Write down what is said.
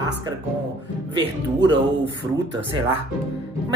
Máscara com verdura ou fruta, sei lá.